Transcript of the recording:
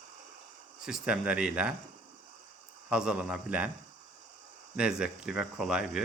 sistemleriyle hazırlanabilen lezzetli ve kolay bir.